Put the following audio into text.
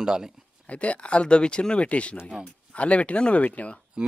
ఉండాలి. అయితే వాళ్ళు దవ్విచ్చి నువ్వు పెట్టేసినావు, అల్లే పెట్టినా నువ్వే పెట్టినావా?